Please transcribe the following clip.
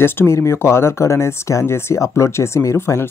just మీరు మీ యొక్క Aadhaar card అనేది స్కాన్ చేసి అప్లోడ్ చేసి మీరు ఫైనల్